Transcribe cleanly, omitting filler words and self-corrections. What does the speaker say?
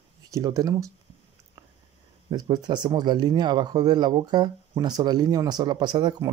Aquí lo tenemos. Después hacemos la línea abajo de la boca, una sola línea, una sola pasada, como